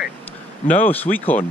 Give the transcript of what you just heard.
No, sweet corn.